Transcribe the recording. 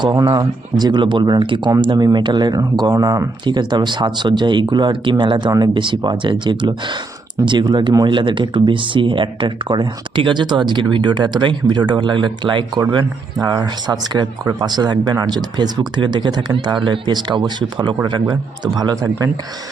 গহনা যেগুলো বলবেন আর কি, কম দামি মেটালের গহনা, ঠিক আছে। তারপর সাজসজ্জা, এইগুলো আর কি মেলাতে অনেক বেশি পাওয়া যায়, যেগুলো যেগুলো আর কি মহিলাদেরকে একটু বেশি অ্যাট্রাক্ট করে। ঠিক আছে, তো আজকের ভিডিওটা এতটাই। ভিডিওটা ভালো লাগলে লাইক করবেন আর সাবস্ক্রাইব করে পাশে থাকবেন। আর যদি ফেসবুক থেকে দেখে থাকেন তাহলে পেজটা অবশ্যই ফলো করে রাখবেন। তো ভালো থাকবেন।